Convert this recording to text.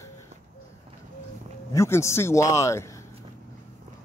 You can see why.